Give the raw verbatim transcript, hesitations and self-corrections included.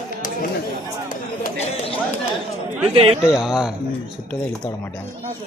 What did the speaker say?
சுட்டையா சுட்டதை இழுத்து விட மாட்டேன்.